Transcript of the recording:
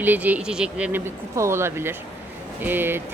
İçeceklerine bir kupa olabilir.